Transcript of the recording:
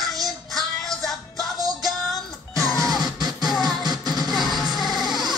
Giant piles of bubble gum.